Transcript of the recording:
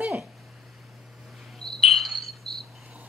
නෑ.